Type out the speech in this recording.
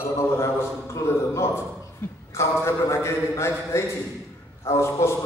I don't know whether I was included or not. Count happened again in 1980. I was postman.